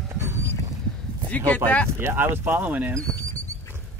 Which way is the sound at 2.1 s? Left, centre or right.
Right.